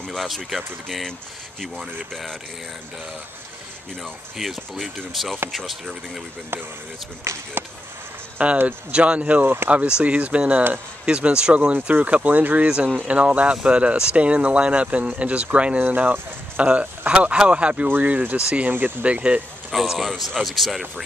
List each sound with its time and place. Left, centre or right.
0.0 s speech: centre
4.0 s speech: centre
7.3 s speech: right
8.4 s speech: right
11.7 s speech: right
12.6 s speech: right
15.8 s speech: right
18.7 s speech: right
19.0 s speech: right
19.7 s speech: centre